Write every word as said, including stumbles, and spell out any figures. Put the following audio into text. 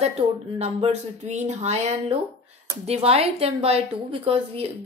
The total numbers between high and low, divide them by two, because we